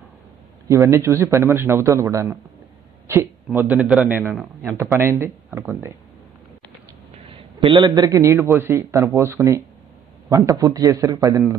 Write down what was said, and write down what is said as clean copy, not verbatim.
ఇవన్నీ చూసి పని మనిషి నవ్వుతోంది కూడాను. ఛీ, మొద్దు నిద్ర నేను, ఎంత పని అయింది అనుకుంది. పిల్లలిద్దరికీ నీళ్లు పోసి తను పోసుకుని వంట పూర్తి చేసేసరికి 10:30.